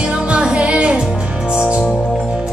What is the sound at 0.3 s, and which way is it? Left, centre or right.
Music, centre.